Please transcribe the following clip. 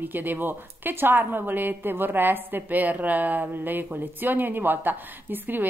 Vi chiedevo che charm volete, vorreste per le collezioni, ogni volta mi scrivete.